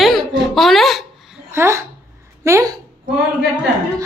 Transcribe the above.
ওখানে হ্যাঁ মিম।